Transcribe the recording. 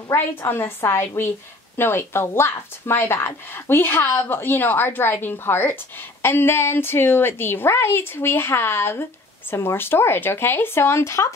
Right on this side, no wait, the left, my bad. We have, you know, our driving part. And then to the right, we have some more storage, okay? So on top